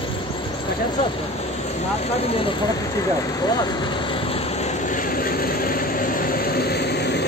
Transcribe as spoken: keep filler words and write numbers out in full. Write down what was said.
नाश्ता भी ले लो, थोड़ा पीछे जाओ।